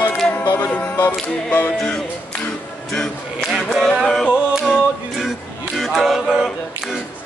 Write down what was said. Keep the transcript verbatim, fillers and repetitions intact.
And when I hold you, you are the.